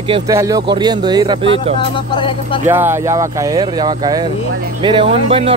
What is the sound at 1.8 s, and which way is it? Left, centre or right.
Speech, centre.